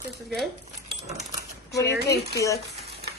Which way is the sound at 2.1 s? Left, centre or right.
Centre.